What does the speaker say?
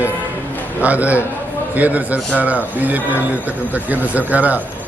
ಆದರೆ ಕೇಂದ್ರ ಸರ್ಕಾರ, ಬಿಜೆಪಿಯಲ್ಲಿರ್ತಕ್ಕಂಥ ಕೇಂದ್ರ ಸರ್ಕಾರ.